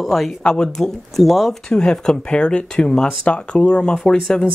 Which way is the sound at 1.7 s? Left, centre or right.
Centre.